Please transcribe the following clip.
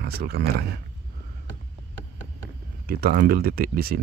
Hasil kameranya. Kita ambil titik di sini.